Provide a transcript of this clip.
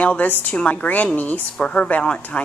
Mail this to my grandniece for her Valentine's.